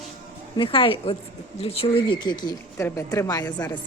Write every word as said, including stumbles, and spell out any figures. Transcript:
Нехай от чоловік, який тебе тримає зараз.